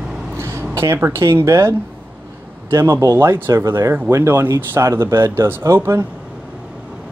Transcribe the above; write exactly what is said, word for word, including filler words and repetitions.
Camper King bed, dimmable lights over there. Window on each side of the bed does open.